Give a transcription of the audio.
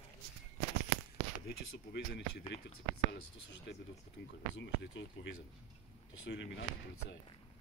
A daj, če so povezani, če je direktorica klicala, zato so že tebe dol potunkali, razumeš, da je to povezano. To so iluminati policaji.